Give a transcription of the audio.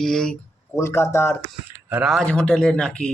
এই কলকাতার রাজ হোটেলে নাকি।